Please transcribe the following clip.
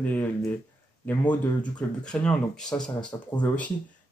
Les mots du club ukrainien. Donc ça reste à prouver aussi.